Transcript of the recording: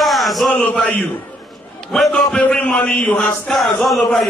Scars all over you. Wake up every morning, you have scars all over.